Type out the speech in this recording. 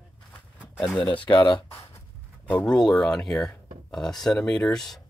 And then it's got a ruler on here, centimeters.